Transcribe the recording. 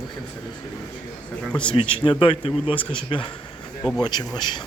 Мухін Сергій Сергійович. Сержант Посвідчення дайте, будь ласка, щоб я побачив ваші.